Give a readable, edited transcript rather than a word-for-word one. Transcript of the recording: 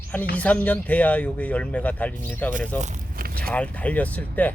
한 2, 3년 돼야 요게 열매가 달립니다. 그래서 잘 달렸을 때.